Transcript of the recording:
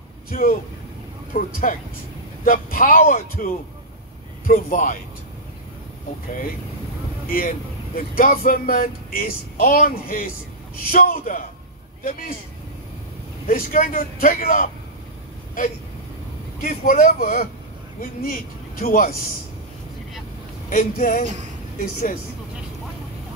To protect, the power to provide. Okay? And the government is on his shoulder. That means he's going to take it up and give whatever we need to us. And then it says,